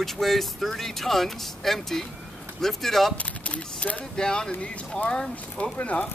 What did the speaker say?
Which weighs 30 tons empty, lift it up, we set it down, and these arms open up.